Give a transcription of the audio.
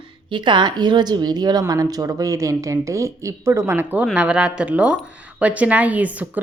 ఇక ఈరోజు వీడియోలో మనం చూడబోయేది ఏంటంటే, ఇప్పుడు మనకు నవరాత్రుల్లో వచ్చిన ఈ